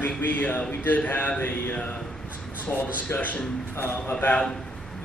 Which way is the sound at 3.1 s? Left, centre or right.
Left.